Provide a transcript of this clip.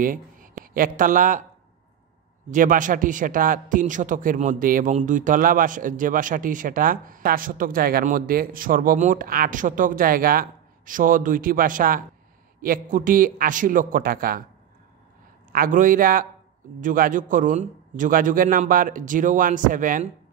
একতলা যে বাসাটি সেটা 3 শতকের মধ্যে এবং দুইতলা যে বাসাটি সেটা 4 শতক জায়গার মধ্যে। সর্বমোট 8 শতক জায়গা সহ দুইটি বাসা 1 কোটি 80 লক্ষ টাকা। আগ্রহীরা যোগাযোগ করুন। যোগাযোগের নাম্বার 017।